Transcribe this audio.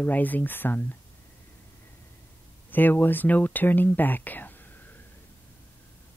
Rising sun. There was no turning back.